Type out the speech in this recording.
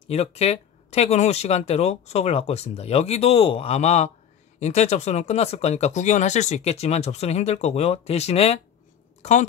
이렇게 퇴근 후 시간대로 수업을 받고 있습니다. 여기도 아마 인터넷 접수는 끝났을 거니까 구경은 하실 수 있겠지만 접수는 힘들 거고요. 대신에 카운터.